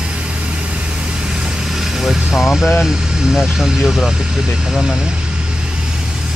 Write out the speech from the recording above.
वो एक सांप है, नेशनल जियोग्राफिक पे देखा था मैंने।